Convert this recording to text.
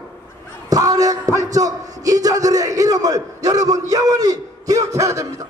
탄핵 팔적 이자들의 이름을 여러분 영원히 기억해야 됩니다.